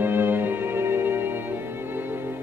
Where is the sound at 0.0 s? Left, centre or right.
Right.